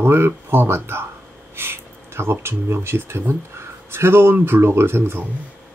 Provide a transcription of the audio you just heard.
을 포함한다. 작업 증명 시스템은 새로운 블록을 생성.